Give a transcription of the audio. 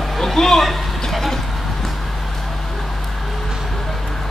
Oku.